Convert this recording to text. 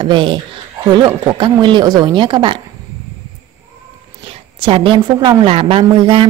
Về khối lượng của các nguyên liệu rồi nhé các bạn. Trà đen Phúc Long là 30 g.